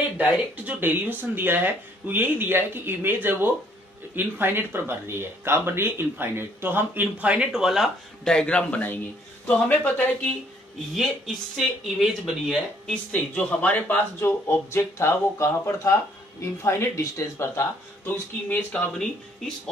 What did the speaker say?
Direct जो derivation दिया है वो यही दिया है कि इमेज है वो इनफाइनाइट पर बन रही है। कहां बन रही है? इनफाइनाइट। तो हम इनफाइनाइट वाला डायग्राम बनाएंगे। तो हमें पता है कि ये इससे इमेज बनी है, इससे जो हमारे पास जो ऑब्जेक्ट था वो कहां पर था? इनफाइनाइट डिस्टेंस पर था। तो इसकी इमेज कहां बनी? इस।